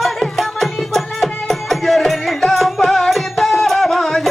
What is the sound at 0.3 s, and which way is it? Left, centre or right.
Music, centre.